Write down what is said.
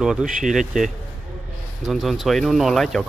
Lùa túi xì đây chị. Dồn dồn xuôi nó lại cho.